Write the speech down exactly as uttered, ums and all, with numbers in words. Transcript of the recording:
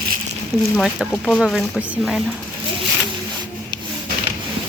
Візьму ось таку половинку сімейну.